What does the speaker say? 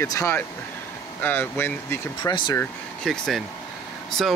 It's hot when the compressor kicks in. So.